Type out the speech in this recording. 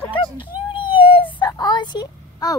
Look how cute he is. Oh, is he? Oh.